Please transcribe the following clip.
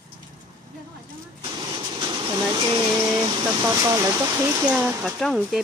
Tam no ces tos tos tos lawv tuaj qhib kiag qhov rooj ces.